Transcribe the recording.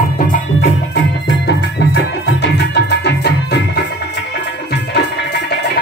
(no speech)